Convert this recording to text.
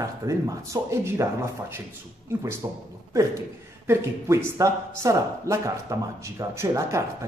Carta del mazzo e girarla a faccia in su, in questo modo. Perché? Perché questa sarà la carta magica, cioè la carta.